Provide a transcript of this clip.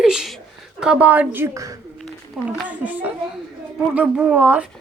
Kabarcık balık susu. Burada bu var.